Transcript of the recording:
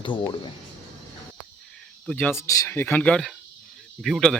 পড়বে। তো জাস্ট এখানকার ভিউটা।